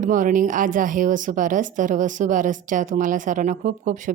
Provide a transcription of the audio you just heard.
Good morning. आज आहे वसुबारस. तर वसुबारसच्या तुम्हाला सर्वांना खूप खूप.